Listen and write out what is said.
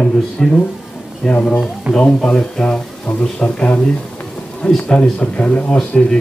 हाम्रो सिरो यहाँ हाम्रो गाउँपालिका, हाम्रो सरकारले, स्थानीय सरकारले अवश्य।